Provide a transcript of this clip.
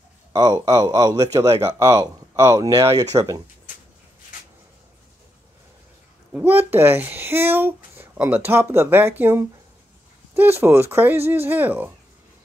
Oh, oh, oh, lift your leg up. Oh, oh, now you're tripping. What the hell? On the top of the vacuum? This fool is crazy as hell.